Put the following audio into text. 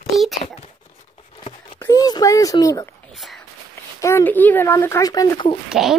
Detail. Please play this amiibo, guys. And even on the Crash Bandicoot game.